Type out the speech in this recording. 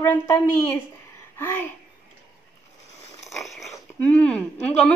Sobrang tamis. Ay. Ang tamis.